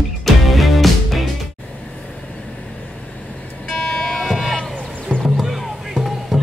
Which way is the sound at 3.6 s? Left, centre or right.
Left.